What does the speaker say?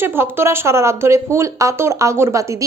ভক্তরা সারা রাত ধরে ফুল, আতর, আগরবাতি দিয়ে।